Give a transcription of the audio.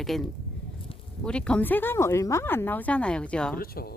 우리 검색하면 얼마 안 나오잖아요, 그죠? 그렇죠.